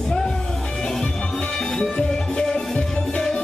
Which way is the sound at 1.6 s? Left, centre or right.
Centre.